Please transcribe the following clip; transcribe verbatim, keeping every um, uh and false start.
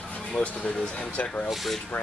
Most of it is M-Tech or Elbridge brand.